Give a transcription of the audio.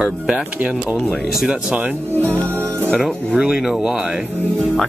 Are back in only. You see that sign? I don't really know why. I